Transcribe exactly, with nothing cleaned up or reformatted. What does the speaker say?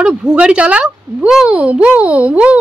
ভু গাড়ি চালাও, ভু ভু ভু।